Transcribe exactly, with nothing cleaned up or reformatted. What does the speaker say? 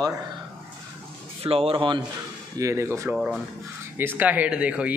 और flower horn, ये देखो फ्लावर हॉर्न, इसका हेड देखो।